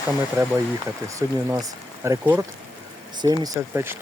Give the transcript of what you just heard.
Треба їхати. Сьогодні у нас рекорд 75 штук.